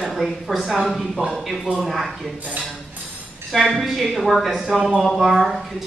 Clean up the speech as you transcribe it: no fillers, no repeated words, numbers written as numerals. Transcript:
For some people, it will not get better. So I appreciate the work that Stonewall Bar continues.